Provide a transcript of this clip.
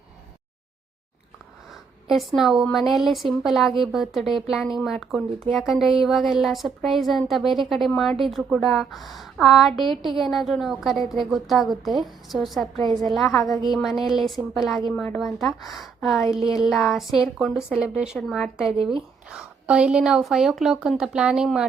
S, ನಾವು ಮನೆಯಲ್ಲೇ simple ಆಗಿ ಬರ್ತ್ಡೇ ಪ್ಲ್ಯಾನಿಂಗ್ ಮಾಡ್ಕೊಂಡಿದ್ವಿ. ಯಾಕಂದರೆ ಇವಾಗೆಲ್ಲ ಸರ್ಪ್ರೈಸ್ ಅಂತ ಬೇರೆ ಕಡೆ ಮಾಡಿದರೂ ಕೂಡ ಆ ಡೇಟಿಗೆ ಏನಾದರೂ ನಾವು ಕರೆದ್ರೆ ಗೊತ್ತಾಗುತ್ತೆ. ಸೊ ಸರ್ಪ್ರೈಸ್ ಎಲ್ಲ. ಹಾಗಾಗಿ ಮನೆಯಲ್ಲೇ ಸಿಂಪಲ್ ಆಗಿ ಮಾಡುವಂತ ಇಲ್ಲಿ ಎಲ್ಲ ಸೇರಿಕೊಂಡು ಸೆಲೆಬ್ರೇಷನ್ ಮಾಡ್ತಾಯಿದ್ದೀವಿ. ಇಲ್ಲಿ ನಾವು 5 ಓ ಕ್ಲಾಕ್ ಅಂತ ಪ್ಲ್ಯಾನಿಂಗ್.